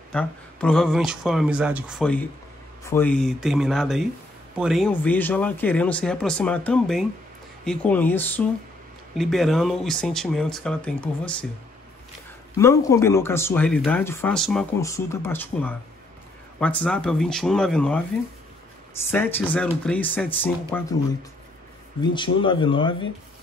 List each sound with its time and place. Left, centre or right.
0.1 s speech: centre
12.5 s speech: centre
19.0 s speech: centre
22.1 s speech: centre